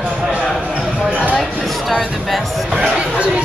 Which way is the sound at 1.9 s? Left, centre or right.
Centre.